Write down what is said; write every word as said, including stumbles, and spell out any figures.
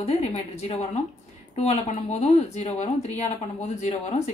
Reminder zero வரணும். டூவால் பண்ணும்போதும் ஜீரோ வரும், த்ரீயால் பண்ணும்போதும் ஜீரோ வரும்.